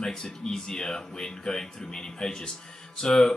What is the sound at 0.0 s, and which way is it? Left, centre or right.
Speech, centre.